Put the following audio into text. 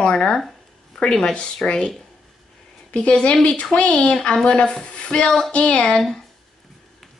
Corner, pretty much straight, because in between I'm going to fill in.